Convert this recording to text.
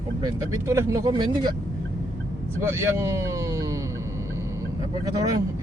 Komplain. Tapi itulah, no comment juga. Sebab yang apa kata orang.